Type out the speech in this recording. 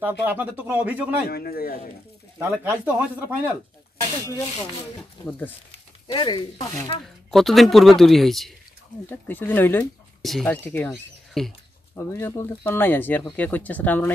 তো আপনাদের তো কোনো অভিযোগ নাই, তাহলে কাজ তো হয়েছে সেটা ফাইনাল। কতদিন পূর্বে তৈরি হয়েছে? এটা কিছুদিন হইলই, কাজ ঠিকই আছে। অভিযোগ বলতে তো নাই জানছি, এরপর কে করছে সেটা আমরা।